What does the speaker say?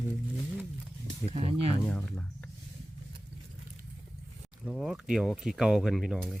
เห็ดปวกขายาว ขายาวหลาด ดอกเดียวขี้เก่าเพิ่นพี่น้องเลย